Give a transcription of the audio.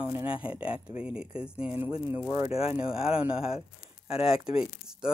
And I had to activate it because then what in the world did I know? I don't know how to activate stuff.